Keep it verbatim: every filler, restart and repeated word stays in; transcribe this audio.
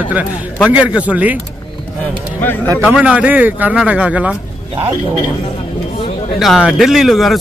பங்கேற்க சொல்லி தமிழ்நாடு கர்நாடகாக்கெல்லாம் டெல்லியில் வர.